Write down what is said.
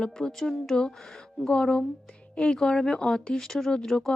প্রচণ্ড গরম। এই গরমে অতিষ্ঠ রৌদ্র।